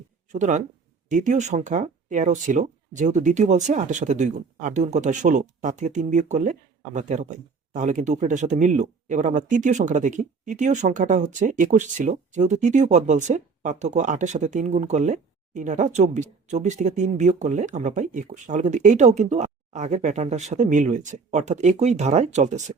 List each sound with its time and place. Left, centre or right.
0.3 s speech: right